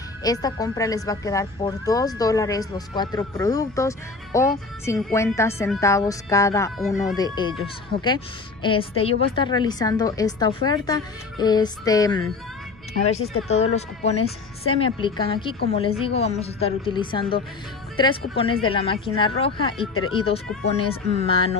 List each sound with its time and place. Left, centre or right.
0.2 s speech: centre
8.6 s speech: centre
13.7 s speech: centre